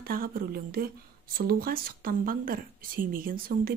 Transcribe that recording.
Тағы бір өлеңде: «Сұлуға сұқтанбаңдар, сүймеген соң», – деп.